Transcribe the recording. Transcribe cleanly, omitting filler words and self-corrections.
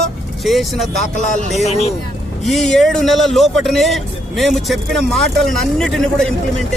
చేసిన దాఖలాలు లేవు. ఈ 7 నెలల లోపటనే మేము చెప్పిన మాటలను అన్నిటిని కూడా ఇంప్లిమెంట్.